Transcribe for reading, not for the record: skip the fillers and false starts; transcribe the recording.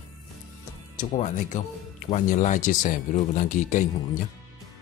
Chúc các bạn thành công. Các bạn nhớ like, chia sẻ video và đăng ký kênh của mình nhé.